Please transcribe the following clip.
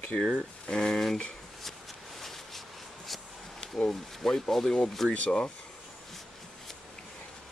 Here, and we'll wipe all the old grease off.